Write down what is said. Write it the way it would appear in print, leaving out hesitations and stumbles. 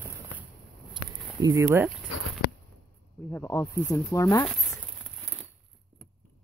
Easy lift. We have all-season floor mats.